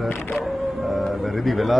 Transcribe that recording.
වැරදි වෙලා.